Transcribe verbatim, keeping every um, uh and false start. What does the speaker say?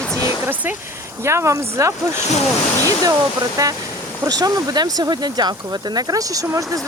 Цієї краси я вам запишу відео про те, про що ми будемо сьогодні дякувати. Найкраще, що можна.